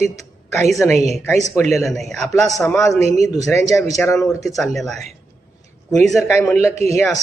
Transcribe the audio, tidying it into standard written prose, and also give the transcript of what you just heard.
काहीच नाही आहे, काहीच पडलेलं नाही. आपला समाज नेहमी दुसऱ्यांच्या विचारांवरती चाललेला आहे. कुणी जर काय म्हणलं की हे असं.